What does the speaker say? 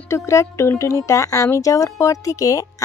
টুকরা টুনটুনিটা আমি যাওয়ার পর থেকে।